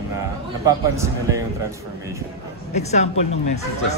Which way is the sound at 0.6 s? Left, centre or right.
Centre.